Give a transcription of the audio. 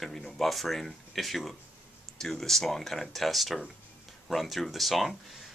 Going to be no buffering if you do this long kind of test or run through the song.